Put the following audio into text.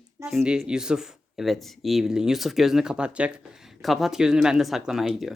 Şimdi Yusuf. Evet, iyi bildin. Yusuf gözünü kapatacak. Kapat gözünü, ben de saklamaya gidiyorum.